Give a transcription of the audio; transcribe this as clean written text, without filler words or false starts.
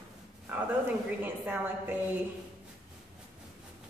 All those ingredients sound like they